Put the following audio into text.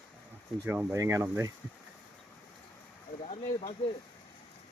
కొంచెం భయంగానే ఉంది.